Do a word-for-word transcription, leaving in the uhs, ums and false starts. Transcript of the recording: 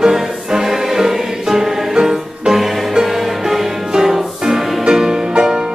Endless ages, men and angels sing.